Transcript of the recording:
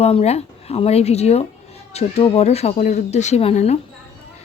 আমরা আমার এই ভিডিও ছোট বড় সকলের উদ্দেশ্যে বানানো।